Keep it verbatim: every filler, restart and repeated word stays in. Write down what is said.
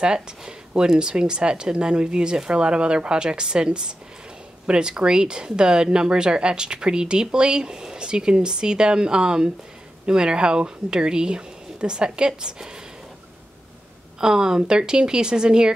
Set, wooden swing set, and then we've used it for a lot of other projects since. But it's great. The numbers are etched pretty deeply, so you can see them um, no matter how dirty the set gets. Um, thirteen pieces in here.